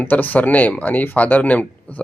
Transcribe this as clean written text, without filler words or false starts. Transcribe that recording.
नंतर सरनेम आणि father name.